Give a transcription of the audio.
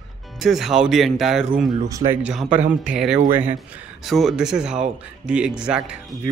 This is how the entire room looks like जहाँ पर हम ठहरे हुए हैं। So this is how the exact view.